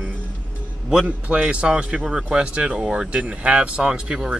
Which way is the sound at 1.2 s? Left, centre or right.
Right.